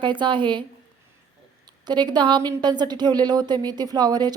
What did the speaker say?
टाकायचं आहे. तर एक 10 मिनिटांसाठी ठेवलेलं होतं मी ते फ्लॉवर.